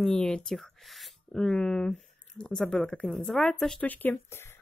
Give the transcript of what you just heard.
Этих, забыла, как они называются, штучки.